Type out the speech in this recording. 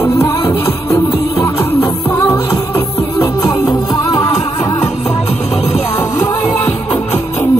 난 용기가 안 나서 가슴이 달려와. 몰라.